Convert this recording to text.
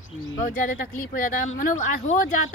बहुत ज़्यादा तकलीफ हो जाता, मनो हो जाता।